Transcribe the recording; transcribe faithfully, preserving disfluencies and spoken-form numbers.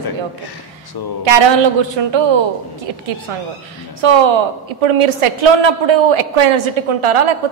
Okay. So caravan లో కూర్చుంటూ it keeps on going. So ఇప్పుడు మీరు సెట్ లో ఉన్నప్పుడు ఎక్కువ ఎనర్జెటిక్ ఉంటారా లేకపోతే?